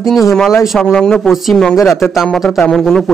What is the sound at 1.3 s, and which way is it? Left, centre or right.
Speech, centre.